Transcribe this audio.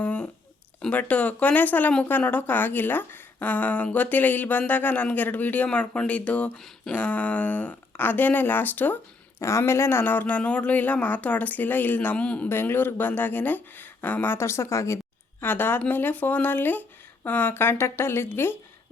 But ಕೊನೆ ಸಲ ಮುಖ ನೋಡೋಕ್ಕಾಗಿಲ್ಲ. ಗೊತ್ತಿಲ್ಲ, ಇಲ್ಲಿ ಬಂದಾಗ ನನಗೆ ಎರಡು ವೀಡಿಯೋ ಮಾಡ್ಕೊಂಡಿದ್ದು ಅದೇನೇ ಲಾಸ್ಟು. ಆಮೇಲೆ ನಾನು ಅವ್ರನ್ನ ನೋಡಲೂ ಇಲ್ಲ, ಮಾತಾಡಿಸ್ಲಿಲ್ಲ. ಇಲ್ಲಿ ನಮ್ಮ ಬೆಂಗ್ಳೂರಿಗೆ ಬಂದಾಗೇ ಮಾತಾಡ್ಸೋಕ್ಕಾಗಿದ್ದು. ಅದಾದಮೇಲೆ ಫೋನಲ್ಲಿ ಕಾಂಟ್ಯಾಕ್ಟಲ್ಲಿದ್ವಿ.